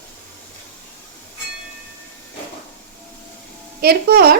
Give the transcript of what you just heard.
এরপর।